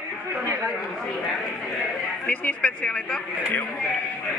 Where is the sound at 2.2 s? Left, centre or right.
Left.